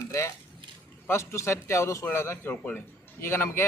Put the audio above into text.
ಅಂದರೆ ಫಸ್ಟು ಸತ್ಯ ಯಾವುದು ಸುಳ್ಳು ಯಾವುದು ಅಂತ ತಿಳ್ಕೊಳ್ಳಿ. ಈಗ ನಮಗೆ.